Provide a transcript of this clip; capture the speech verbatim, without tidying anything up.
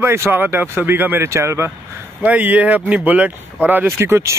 भाई स्वागत है आप सभी का मेरे चैनल पर। भाई ये है अपनी बुलेट और आज इसकी कुछ।